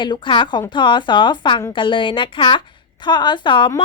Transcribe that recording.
ลูกค้าของธอสฟังกันเลยนะคะธอส.